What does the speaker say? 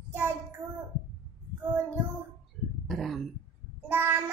Sadhguru Ram. Rama.